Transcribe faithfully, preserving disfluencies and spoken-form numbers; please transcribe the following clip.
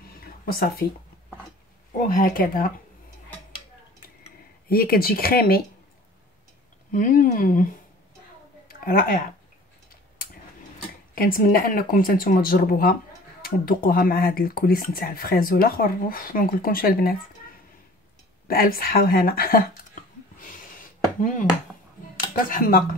وصافي. وهكذا هي كتجي crémée، مم. رائعة. كنتمنى انكم نتوما تجربوها وتذوقوها مع هاد ال coulis نتاع ال fraise والآخر. ما نقولكمش البنات، بألف صحة وهنا. كتحمق.